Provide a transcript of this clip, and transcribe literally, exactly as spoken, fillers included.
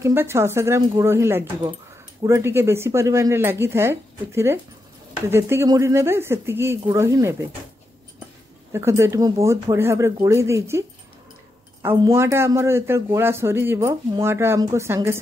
କିମ୍ବା ଛଅଶହ ଗ୍ରାମ ଗୁଡ଼ ହିଁ ଲାଗିବ। ଗୁଡ଼ ଟିକେ ବେଶୀ ପରିମାଣରେ ଲାଗିଥାଏ ଏଥିରେ, ତ ଯେତିକି ମୁଢ଼ି ନେବେ ସେତିକି ଗୁଡ଼ ହିଁ ନେବେ। ଦେଖନ୍ତୁ, ଏଠି ମୁଁ ବହୁତ ବଢ଼ିଆ ଭାବରେ ଗୋଳେଇ ଦେଇଛି। ଆଉ ମୁଆଁଟା ଆମର ଯେତେବେଳେ ଗୋଳା ସରିଯିବ, ମୁଆଁଟା ଆମକୁ ସାଙ୍ଗେ।